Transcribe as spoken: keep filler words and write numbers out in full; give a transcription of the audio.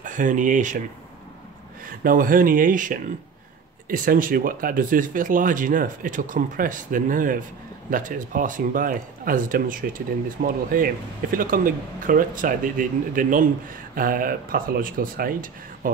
Herniation. Now, a herniation, essentially what that does is, if it's large enough, it'll compress the nerve that is passing by, as demonstrated in this model here. If you look on the correct side, the, the, the non-pathological uh, side, or